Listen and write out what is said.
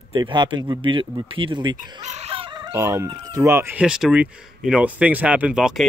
They've happened repeatedly throughout history. You know, things happen, volcanoes.